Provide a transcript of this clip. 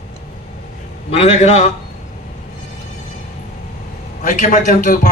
మన దగ్గర ఐకమత్యంతో.